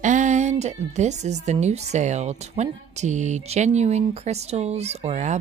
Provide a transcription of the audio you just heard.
And this is the new sale, 20 genuine crystals or